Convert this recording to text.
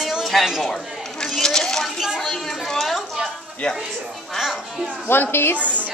10 more. Do you use just one piece of aluminum foil? Yeah. Wow. One piece?